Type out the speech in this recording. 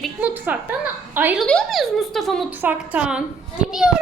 Mutfaktan ayrılıyor muyuz Mustafa mutfaktan? Gidiyoruz.